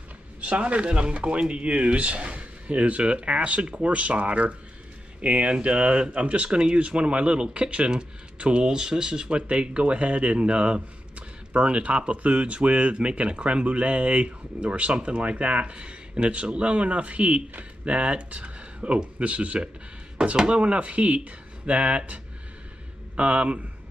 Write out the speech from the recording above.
Solder that I'm going to use is an acid core solder, and I'm just going to use one of my little kitchen tools. This is what they go ahead and burn the top of foods with, making a creme brulee or something like that. And it's a low enough heat that, oh, this is it. It's a low enough heat that